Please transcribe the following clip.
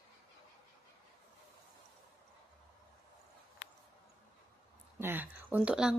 Nah, untuk